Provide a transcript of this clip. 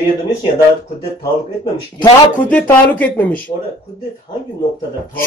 Dönüyorsun ya, daha kudret taalluk etmemiş. Ta kudret taalluk etmemiş. Orada kudret hangi noktada?